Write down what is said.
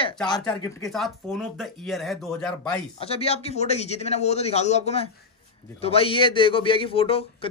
चार चार गिफ्ट के साथ phone of the year है 2022। अच्छा भैया आपकी फोटो खींची थी मैंने, वो तो दिखा दूं आपको मैं। तो भाई ये देखो भैया की फोटो।